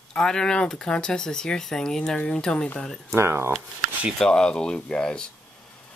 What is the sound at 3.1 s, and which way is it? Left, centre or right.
Speech, right.